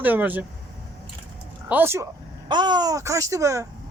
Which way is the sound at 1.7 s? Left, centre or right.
Centre.